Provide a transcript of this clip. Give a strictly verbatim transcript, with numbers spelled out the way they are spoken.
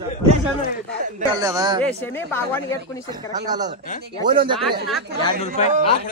ಏ ಶಮಿ ಬಾಗವಾನ್ ಏಟ್ ಕುಣಿಸಿರಿ? ಹಂಗಲ್ಲ, ಹೋಲಿ ಒಂದ್ ಎಕರೆ. ಎರಡ್ನೂರು ರೂಪಾಯಿ.